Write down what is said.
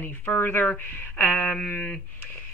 Any further.